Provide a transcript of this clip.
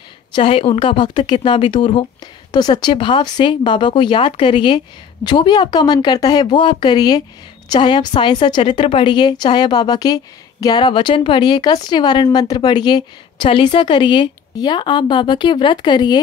चाहे उनका भक्त कितना भी दूर हो। तो सच्चे भाव से बाबा को याद करिए, जो भी आपका मन करता है वो आप करिए। चाहे आप साईं सच्चरित्र पढ़िए, चाहे आप बाबा के 11 वचन पढ़िए, कष्ट निवारण मंत्र पढ़िए, चालीसा करिए, या आप बाबा के व्रत करिए।